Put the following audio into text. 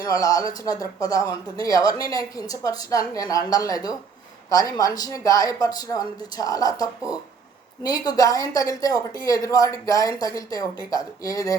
వాళ్ళ ఆలోచన దృక్పథం ఉంటుంది. ఎవరిని నేను కించపరచడానికి నేను అనడం లేదు, కానీ మనిషిని గాయపరచడం అనేది చాలా తప్పు. నీకు గాయం తగిలితే ఒకటి, ఎదురువాడికి గాయం తగిలితే ఒకటి కాదు. ఏదైనా.